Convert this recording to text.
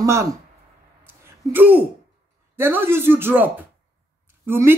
Man. You, they no use you drop. You meet.